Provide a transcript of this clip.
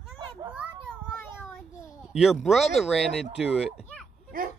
My brother ran Your brother ran into it. Yeah.